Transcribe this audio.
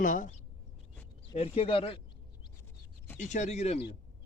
Erkek arı içeri giremiyor.